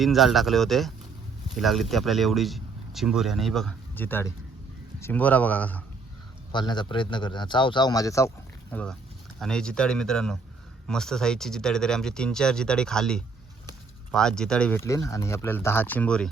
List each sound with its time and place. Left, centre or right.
0.0 s speech: centre
6.5 s a man's voice: centre